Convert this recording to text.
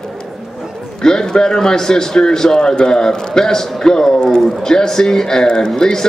Good, better, my sisters are the best. Go, Jesse and Lisa.